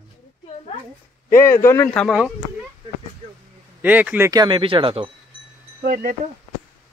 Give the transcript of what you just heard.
ए, 2 minute थांबा हो. एक लेके मैं भी चढ़ाता हूँ. लेतो.